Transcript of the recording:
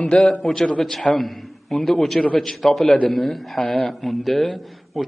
Unda o'chirg'ich topiladimi? Ha, unda.